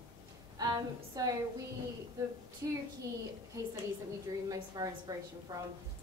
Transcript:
So the two key case studies that we drew most of our inspiration from